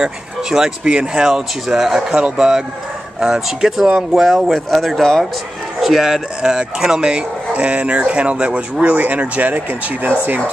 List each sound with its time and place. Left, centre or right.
0.0 s speech: centre
1.2 s speech: centre
5.8 s speech: centre; by 10.1 s right